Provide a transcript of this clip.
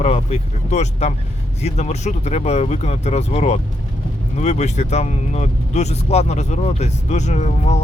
Поїхати. Тож там згідно маршруту треба виконати розворот. Ну, вибачте, там, ну, дуже складно розвернутися, дуже мало.